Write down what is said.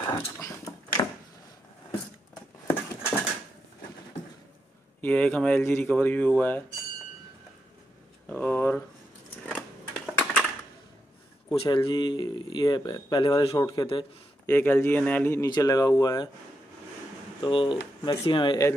ये एक हमें LG recovery भी हुआ है और कुछ LG ये पहले वाले शॉर्ट के थे, एक LG ये नया नीचे लगा हुआ है। तो मैक्सिमम।